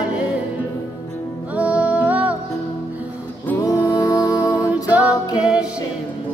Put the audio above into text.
Untokeshe.